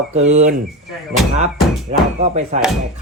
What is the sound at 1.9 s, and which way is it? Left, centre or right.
Speech, right.